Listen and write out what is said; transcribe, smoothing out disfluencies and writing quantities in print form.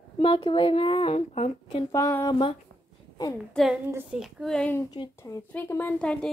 Microwave Man, Pumpkin Farmer, and then the secret 100 times. Speaker Man, time.